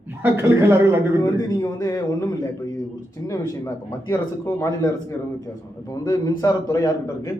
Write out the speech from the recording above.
மக்களுக்கு எல்லாருக்கும் லட்டு கொடுத்துருக்கு. இது வந்து நீங்க வந்து ஒண்ணும் இல்லை. இப்போ இது ஒரு சின்ன விஷயம் தான். இப்போ மத்திய அரசுக்கும் மாநில அரசுக்கும் என்ன வித்தியாசம்? இப்போ வந்து மின்சாரத்துறை யார்கிட்ட இருக்கு?